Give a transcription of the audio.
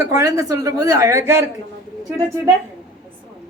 குழந்தை சொல்ற போது அழகா இருக்கு. சுட சுட.